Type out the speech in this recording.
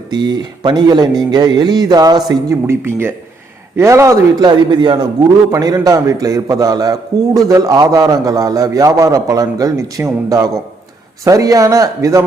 பணிகளை நீங்கள் எளிதாக செஞ்சு முடிப்பீங்க. ஏழாவது வீட்டில் அதிபதியான குரு 12ஆம் வீட்டில் இருப்பதால் கூடுதல் ஆதாரங்களால் வியாபார பலன்கள் நிச்சயம் உண்டாகும். சரியான விதமாக.